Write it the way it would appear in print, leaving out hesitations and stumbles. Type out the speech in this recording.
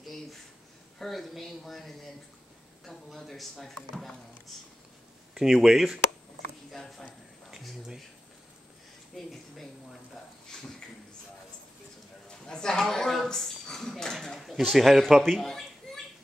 Gave her the main one and then a couple others $500 ones. Can you wave? I think he got a $500 Can you wave? He didn't get the main one, but. Couldn't decide between everyone. That's not how it works. Yeah, I know. You say hi to puppy?